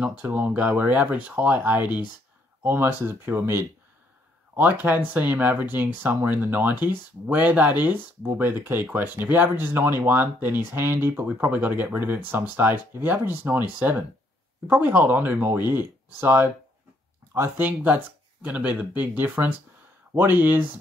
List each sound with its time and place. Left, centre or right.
0.3 s speech: centre; by 2.9 s right
4.6 s speech: right
17.6 s speech: right